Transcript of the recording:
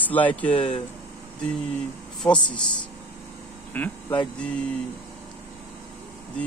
Like the forces, like the.